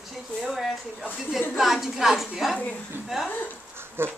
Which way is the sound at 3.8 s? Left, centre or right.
Right.